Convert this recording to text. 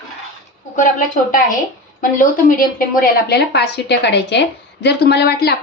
Cooker आपला छोटा आहे, पण low to medium फ्लेमवर याला आपल्याला 5 शिट्ट्या काढायच्या आहेत. जर तुम्हाला वाटलं.